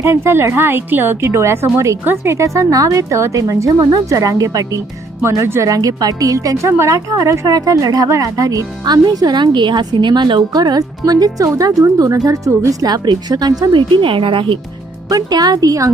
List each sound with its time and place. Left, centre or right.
0.0 s a woman's voice: right
6.7 s speech: right
10.5 s speech: right
12.8 s speech: right
15.1 s speech: right